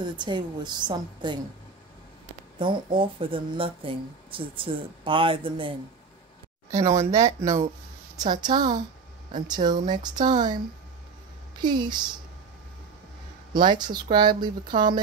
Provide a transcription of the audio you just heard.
The table with something. Don't offer them nothing to buy them in. And on that note, ta-ta. Until next time. Peace. Like, subscribe, leave a comment.